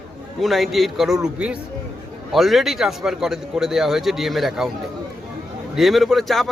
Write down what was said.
298 crore rupees already transfer করে দেওয়া হয়েছে ডিএমের অ্যাকাউন্টে। ডিএমের উপরে চাপ।